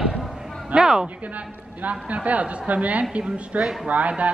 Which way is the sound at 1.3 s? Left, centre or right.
Right.